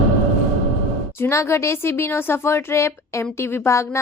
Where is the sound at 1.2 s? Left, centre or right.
Left.